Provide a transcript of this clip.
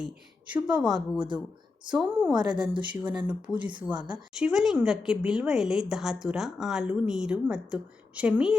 ಶುಭವಾಗುವುದು. ಸೋಮವಾರದಂದು ಶಿವನನ್ನು ಪೂಜಿಸುವಾಗ ಶಿವಲಿಂಗಕ್ಕೆ ಬಿಲ್ವ ಎಲೆ, ಧಾತುರ, ಹಾಲು, ನೀರು ಮತ್ತು ಶಮಿ.